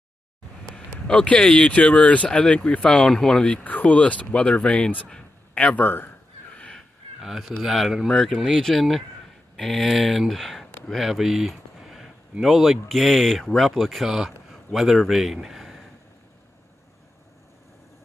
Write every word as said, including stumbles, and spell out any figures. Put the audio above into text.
Okay, YouTubers, I think we found one of the coolest weather vanes ever. Uh, this is at an American Legion, and we have a Enola Gay replica weather vane.